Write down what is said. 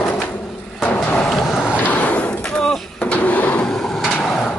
Oh.